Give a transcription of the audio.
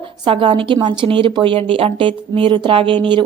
సగానికి మంచినీరు పోయండి. అంటే మీరు త్రాగే నీరు.